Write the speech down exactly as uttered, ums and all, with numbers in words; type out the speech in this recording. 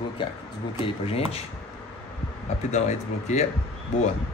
Desbloquear aqui. Desbloqueei pra gente. Rapidão aí, desbloqueia. Boa.